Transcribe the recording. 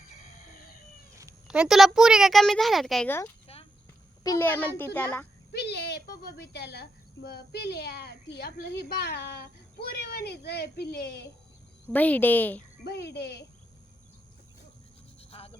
नाही, तुला पुरे काय कमी झाल्यात काय ग? पिल्ले म्हणती त्याला. पिल्ले पप्पा बी त्याला पिले, ती आपलं ही बाळा पुरे म्हणायचं पिले. बहिडे. बहिडे. अगं.